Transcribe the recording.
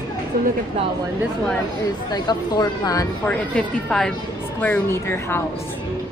So look at that one. This one is like a floor plan for a 55 square meter house.